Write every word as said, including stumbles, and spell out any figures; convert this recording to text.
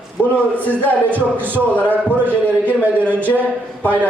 Bunu sizlerle çok kısa olarak projelere girmeden önce paylaşmak.